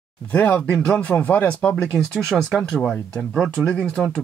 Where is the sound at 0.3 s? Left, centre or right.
Left.